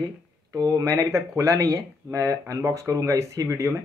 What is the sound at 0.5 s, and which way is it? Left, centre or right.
Speech, right.